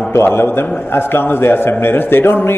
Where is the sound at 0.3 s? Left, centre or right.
Left.